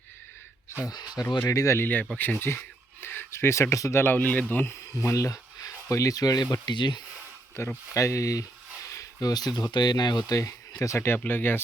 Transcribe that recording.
सर्व रेडी झालेली आहे पक्ष्यांची. स्पेस शटरसुद्धा लावलेले आहेत दोन. म्हणलं पहिलीच वेळ आहे भट्टीची, तर काही व्यवस्थित होतं आहे नाही होतं आहे, त्यासाठी आपलं गॅस.